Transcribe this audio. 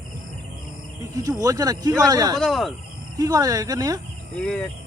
কিছু বলছে না, কি করা যায়? কথা বল। কি করা যায় একে নিয়ে?